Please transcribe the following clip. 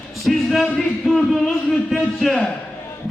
Sizler dik durduğunuz müddetçe.